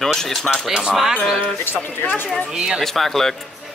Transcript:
Jongens, eet smakelijk allemaal. Smakelijk. Ik stap het eerst eens. Heerlijk. Eet smakelijk.